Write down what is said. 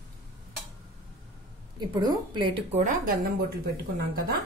ఇప్పుడు ప్లేటుకు కూడా గంధం బొట్లు పెట్టుకున్నాం కదా.